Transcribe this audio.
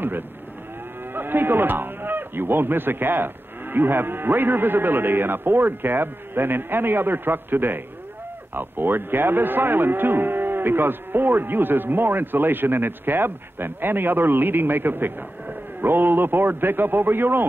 Take a look around. You won't miss a cab. You have greater visibility in a Ford cab than in any other truck today. A Ford cab is silent, too, because Ford uses more insulation in its cab than any other leading make of pickup. Roll the Ford pickup over your own.